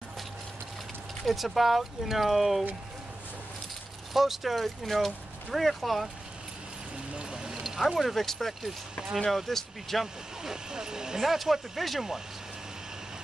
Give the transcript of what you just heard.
It's about, close to, 3 o'clock. I would have expected, this to be jumping. And that's what the vision was.